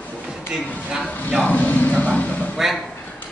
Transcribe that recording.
Một cái chương trình ngắn nhỏ các bạn tập quen.